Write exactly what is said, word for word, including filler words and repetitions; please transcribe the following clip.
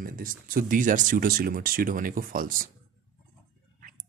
This so these are pseudocoelomate. Pseudo भनेको falls.